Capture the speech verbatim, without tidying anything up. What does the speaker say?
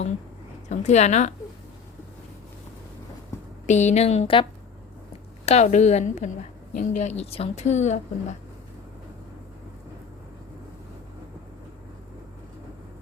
สองเทื่อเนาะ ปีหนึ่งกับ เก้าเดือนเพิ่นว่ายังเหลืออีกสองเทื่อเพิ่นว่า